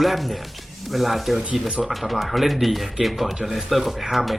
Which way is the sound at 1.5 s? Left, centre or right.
Right.